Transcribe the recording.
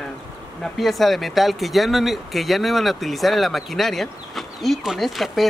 Una pieza de metal que ya no iban a utilizar en la maquinaria, y con esta